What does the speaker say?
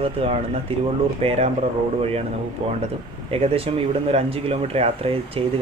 ഭാഗത്ത് കാണുന്ന തിരുവള്ളൂർ പേരാമ്പ്ര റോഡ് വഴിയാണ് നമുക്ക് പോകേണ്ടത്. ഏകദേശം ഇവിടെ നിന്ന് ഒരു 5 കിലോമീറ്റർ യാത്ര ചെയ്ത്.